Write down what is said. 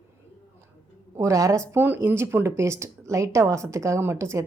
ஒரு அரை ஸ்பூன் இஞ்சி பூண்டு பேஸ்ட் லைட்டாக வாசத்துக்காக மட்டும் சேர்த்து.